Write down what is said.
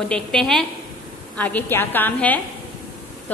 देखते हैं आगे क्या काम है।